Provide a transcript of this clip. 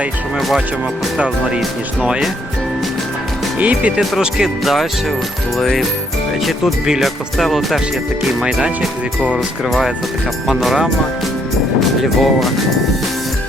Що ми бачимо костел Марії Сніжної. І піти трошки далі вглиб. Чи тут біля костелу теж є такий майданчик, з якого розкривається така панорама Львова.